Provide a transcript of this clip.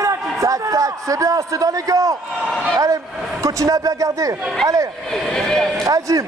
Tac, tac, c'est bien, c'est dans les gants. Allez, continue à bien garder. Allez, Jim.